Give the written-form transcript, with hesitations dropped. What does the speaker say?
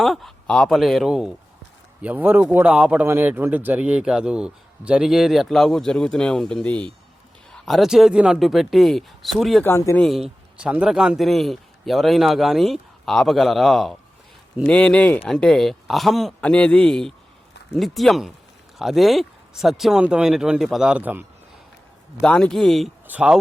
ఆపలేరు. ఎవ్వరూ కూడా ఆపడం అనేటువంటి జరిగే కాదు. జరిగేది ఎట్లాగూ జరుగుతూనే ఉంటుంది. అరచేతిని అడ్డు పెట్టి సూర్యకాంతిని చంద్రకాంతిని ఎవరైనా కానీ ఆపగలరా? నేనే అంటే అహం అనేది నిత్యం, అదే సత్యవంతమైనటువంటి పదార్థం. దానికి చావు.